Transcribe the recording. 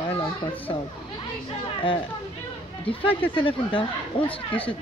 Baie lank pad saam. Die feit dat hulle vandag ons gekies het.